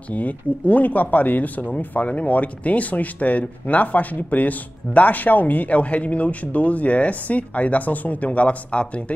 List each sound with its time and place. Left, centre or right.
0.1 s speech: left